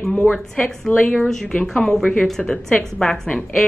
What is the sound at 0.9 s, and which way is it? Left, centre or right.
Speech, left.